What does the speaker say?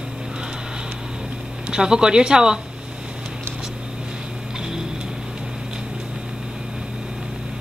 Truffle, go to your towel.